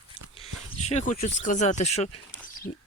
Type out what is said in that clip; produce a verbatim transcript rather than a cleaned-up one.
Ще хочу сказати, що.